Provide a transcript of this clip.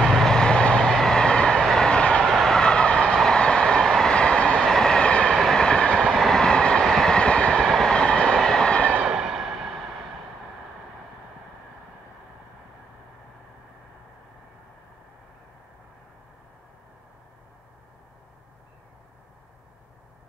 (no speech)